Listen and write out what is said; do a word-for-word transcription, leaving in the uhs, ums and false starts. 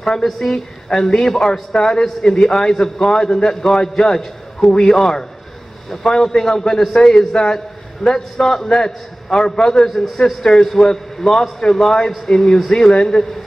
Supremacy and leave our status in the eyes of God and let God judge who we are. The final thing I'm going to say is that let's not let our brothers and sisters who have lost their lives in New Zealand.